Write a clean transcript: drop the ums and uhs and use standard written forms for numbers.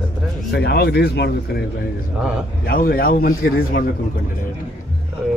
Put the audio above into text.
Sir, ಯಾವಾಗ release ಮಾಡ್ಬೇಕಂದ್ರೆ plan ಇದೆ ಸರ್? ಯಾವ ಮಂತ್ಗೆ ರಿಲೀಸ್ ಮಾಡಬೇಕು ಅಂದ್ಕೊಂಡಿದ್ದಾರೆ?